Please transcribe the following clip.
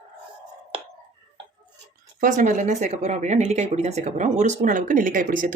First நம்ம அதில் என்ன சேர்க்க போகிறோம் அப்படின்னா நெல்லிக்காய் பொடி தான் சேர்க்க போகிறோம். ஒரு ஸ்பூன் அளவுக்கு நெல்லிக்காய் பொடி சேர்த்து.